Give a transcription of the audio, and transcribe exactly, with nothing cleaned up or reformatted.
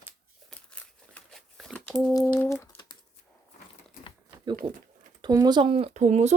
그리고 요거 도무송, 도무송.